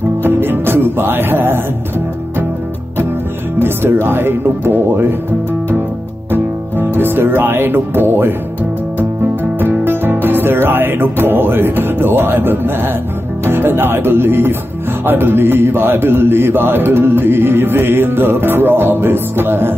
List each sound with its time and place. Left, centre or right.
0.2 s music: right
3.6 s a man's voice: right
6.3 s music: right
9.6 s music: right
13.5 s a man's voice: right